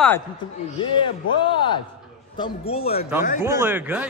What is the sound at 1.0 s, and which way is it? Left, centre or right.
A man's voice, centre.